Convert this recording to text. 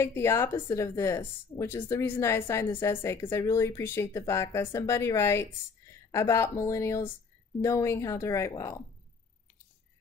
The opposite of this, which is the reason I assigned this essay, because I really appreciate the fact that somebody writes about millennials knowing how to write well.